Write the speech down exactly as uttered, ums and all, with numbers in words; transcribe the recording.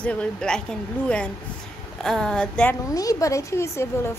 Black and blue and uh, that only, but I think it's available.